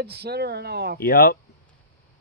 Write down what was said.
Sitter and off. Yep.